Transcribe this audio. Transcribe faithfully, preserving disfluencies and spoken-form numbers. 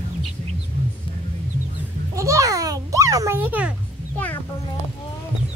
Yeah, yeah, yeah.